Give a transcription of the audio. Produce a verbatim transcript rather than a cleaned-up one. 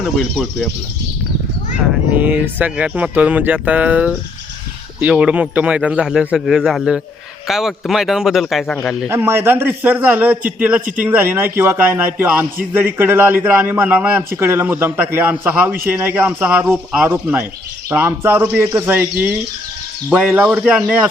बैल पळतोय आपला. आणि सगळ्यात महत्त्वाचं म्हणजे आता एवढं मोठं मैदान झालं, सगळं झालं, काय वाटतं मैदानाबद्दल, काय सांगाल? नाही, मैदान रितसर झालं, चिठ्ठीला चिटिंग झाली नाही किंवा काय नाही. ते आमची जरी कडेला आली तर आम्ही म्हणणार नाही आमची कडेला मुद्दाम टाकले. आमचा हा विषय नाही की आमचा हा आरोप आरोप नाही, पण आमचा आरोप एकच आहे की बैलावरती अन्याय.